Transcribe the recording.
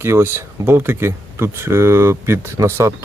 Такі ось болтики тут під насадку.